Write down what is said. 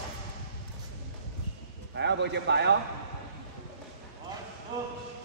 来啊，无前排哦。